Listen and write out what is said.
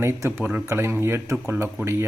அனைத்து பொருட்களையும் ஏற்றுக்கொள்ளக்கூடிய.